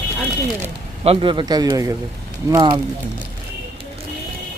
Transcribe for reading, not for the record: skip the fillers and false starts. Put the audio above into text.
আর কি নেবে? ফালতু একটা ক্যারি ব্যাগে দে। না, আর কিছু না।